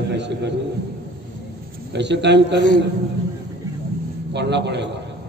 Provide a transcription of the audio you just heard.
कैसे करूं, कैसे कायम करूं, पढ़ना पड़ेगा।